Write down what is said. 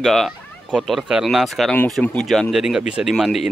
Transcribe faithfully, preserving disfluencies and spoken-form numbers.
Agak kotor karena sekarang musim hujan, jadi nggak bisa dimandiin.